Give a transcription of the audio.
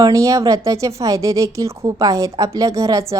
पण या व्रताचे फायदे देखील खूप आहेत. आपल्या घराचं.